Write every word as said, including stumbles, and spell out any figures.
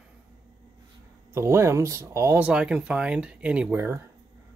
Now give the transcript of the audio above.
The limbs, alls I can find anywhere,